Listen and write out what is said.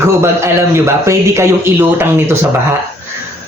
Go bag, alam nyo ba, pwede kayong ilutang nito sa baha.